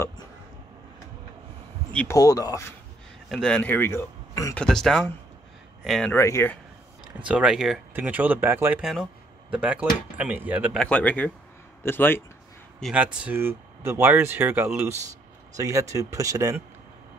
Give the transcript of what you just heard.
You pull it off, and then here we go. Put this down, and right here. And so right here, to control the backlight panel, the backlight, I mean, yeah, the backlight right here, this light, you had to, the wires here got loose, so you had to push it in.